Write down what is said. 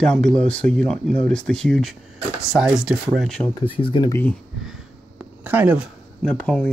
down below so you don't notice the huge size differential, because he's going to be kind of Napoleon.